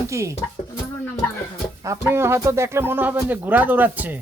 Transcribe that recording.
কি? আপনি হয়তো দেখলে মনে হবেন যে ঘোড়া দৌড়াচ্ছে।